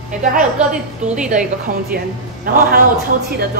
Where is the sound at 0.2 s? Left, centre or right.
Right.